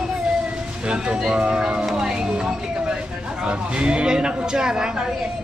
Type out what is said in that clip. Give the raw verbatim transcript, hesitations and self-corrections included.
Esto va aquí. Hay una cuchara.